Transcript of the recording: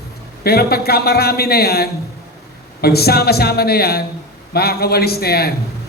Pero pagka marami na yan, pagsama-sama na yan, makakawalis na yan.